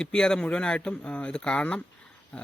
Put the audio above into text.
Skip ചെയ്യാതെ മുഴുവനായിട്ടും ഇത് കാണണം.